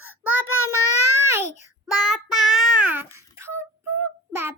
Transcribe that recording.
บอใบไม้ ปอปลา ชอบพูดแบบ